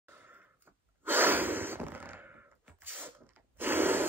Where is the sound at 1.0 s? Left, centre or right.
Right.